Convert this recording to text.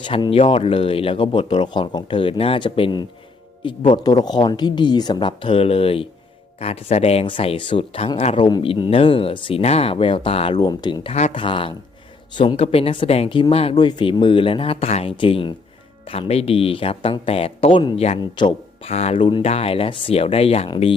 ชั้นยอดเลย แล้วก็บทตัวละครของเธอน่าจะเป็น อีกบทตัวละครที่ดีสำหรับเธอเลย การแสดงใส่สุดทั้งอารมณ์ inner สีหน้าแววตารวมถึงท่าทาง สมกับเป็นนักแสดงที่มากด้วยฝีมือและหน้าตาจริงๆทำได้ดีครับตั้งแต่ต้นยันจบพาลุ้นได้และเสียวได้อย่างดี